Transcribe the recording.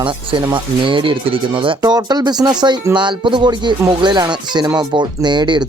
Cinema നേടിയെടുത്തിരിക്കുന്നത്. Total ബിസിനസ്സായി 40 കോടിക്ക് മുകളിലാണ് cinema ഇപ്പോൾ നേടിയെടുത്തിരിക്കുന്നത്.